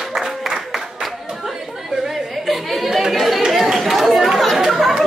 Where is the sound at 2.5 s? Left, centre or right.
Centre.